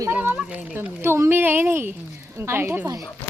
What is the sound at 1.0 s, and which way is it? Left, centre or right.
Speech, right.